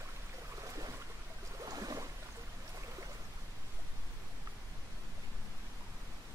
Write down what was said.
(no speech)